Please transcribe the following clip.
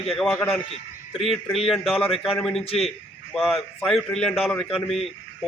ఎగవాకడానికి $3 trillion economy నుంచి $5 trillion economy.